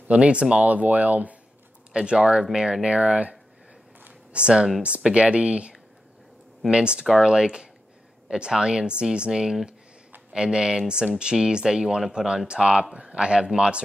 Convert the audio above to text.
You'll need some olive oil, a jar of marinara, some spaghetti, minced garlic, Italian seasoning, and then some cheese that you want to put on top. I have mozzarella.